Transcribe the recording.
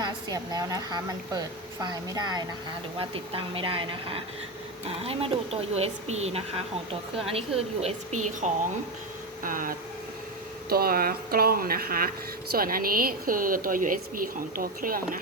เสียบแล้วนะคะ มันเปิดไฟล์ไม่ได้นะคะ หรือว่าติดตั้งไม่ได้นะคะ ให้มาดูตัว USB นะคะของตัวเครื่อง อันนี้คือ USB ของ ตัวกล้องนะคะ ส่วนอันนี้คือตัว USB ของตัวเครื่องนะ